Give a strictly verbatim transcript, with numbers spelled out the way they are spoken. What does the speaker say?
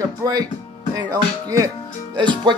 A break. And oh yeah, let's break.